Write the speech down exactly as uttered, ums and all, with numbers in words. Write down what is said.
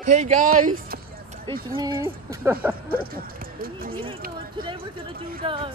Hey guys, it's me. Today we're gonna do the.